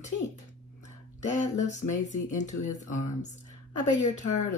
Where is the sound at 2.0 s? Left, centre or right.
Left.